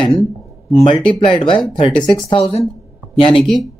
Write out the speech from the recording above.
Multiplied by 36,000, यानी कि